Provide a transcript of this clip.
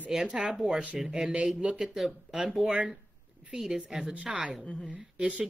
Anti-abortion, and they look at the unborn fetus as a child. It should